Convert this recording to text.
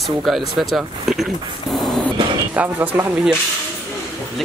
So geiles Wetter. David, was machen wir hier?